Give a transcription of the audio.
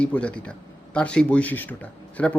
প্রজাতিটা, তার সেই বৈশিষ্ট্যটা সেটা।